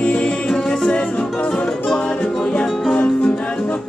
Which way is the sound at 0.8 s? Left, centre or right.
Left.